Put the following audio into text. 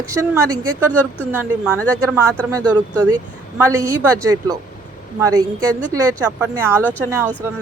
Collection మరి ఇంకెక్కడ దొరుకుతుందండి? మన దగ్గర మాత్రమే దొరుకుతుంది. మళ్ళీ ఈ బడ్జెట్లో. మరి ఇంకెందుకు లేట్ చెప్పండి, ఆలోచనే అవసరం.